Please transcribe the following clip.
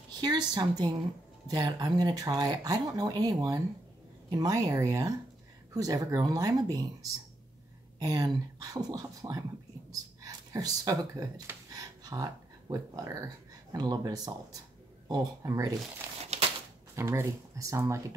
Here's something that I'm going to try. I don't know anyone in my area who's ever grown lima beans. And I love lima beans. They're so good. Hot with butter and a little bit of salt. Oh, I'm ready. I'm ready. I sound like a